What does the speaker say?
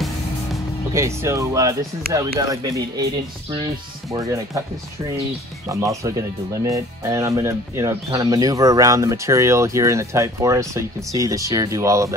Okay, so this is, we got like maybe an 8-inch spruce. We're gonna cut this tree. I'm also gonna delimb it, and I'm gonna, you know, kind of maneuver around the material here in the tight forest so you can see the shear do all of